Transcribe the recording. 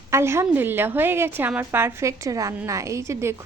আলহামদুলিল্লাহ, হয়ে গেছে আমার পারফেক্ট রান্না। এই যে দেখুন।